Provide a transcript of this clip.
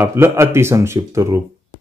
आपलं अतिसंक्षिप्त रूप.